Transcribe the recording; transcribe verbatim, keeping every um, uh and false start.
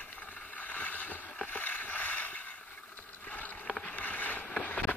(no speech)